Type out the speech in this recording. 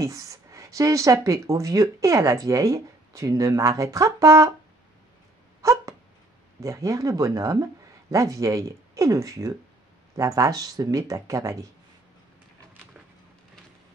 J'ai échappé au vieux et à la vieille, tu ne m'arrêteras pas. Hop! Derrière le bonhomme, la vieille et le vieux, la vache se met à cavaler.